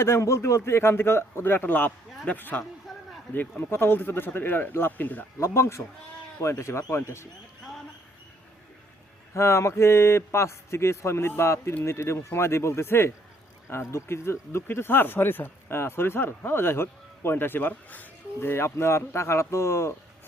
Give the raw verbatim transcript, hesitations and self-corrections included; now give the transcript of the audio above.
দেখুন, বলতে বলতে এখান থেকে ওদের একটা লাভ ব্যবসা, যে আমি কথা বলতেছি ওদের সাথে, এটা লাভ কিন্তু, এটা লভ্যাংশ। পয়েন্ট আসি বা পয়েন্ট আসি। হ্যাঁ, আমাকে পাঁচ থেকে ছয় মিনিট বা তিন মিনিট এরকম সময় দিয়ে বলতেছে, আহ, দুঃখিত দুঃখিত sir, sorry sir. Sorry sir. হ্যাঁ, যাই হোক, পয়েন্ট আসি এবার, যে আপনার টাকাটা তো।